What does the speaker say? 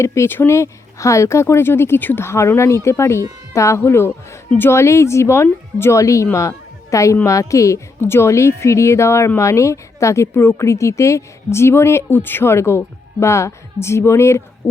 এর পেছনে হালকা করে যদি কিছু ধারণা নিতে পারি, তা হলো জলেই জীবন, জলেই মা। তাই মাকে জলেই ফিরিয়ে দেওয়ার মানে তাকে প্রকৃতিতে জীবনে উৎসর্গ বা জীবনের।